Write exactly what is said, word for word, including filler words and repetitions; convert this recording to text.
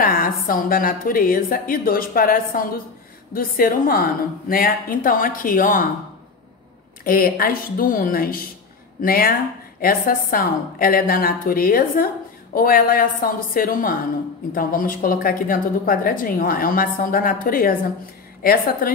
A ação da natureza e dois para a ação do, do ser humano, né? Então, aqui, ó, é, as dunas, né? Essa ação, ela é da natureza ou ela é ação do ser humano? Então, vamos colocar aqui dentro do quadradinho, ó, é uma ação da natureza. Essa